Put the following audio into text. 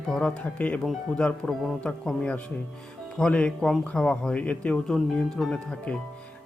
ভরা থাকে এবং ক্ষুধার প্রবণতা কমে আসে, ফলে কম খাওয়া হয়। এতে ওজন নিয়ন্ত্রণে থাকে।